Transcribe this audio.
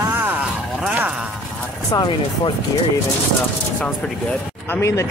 It's not even in fourth gear even, so it sounds pretty good. I mean, the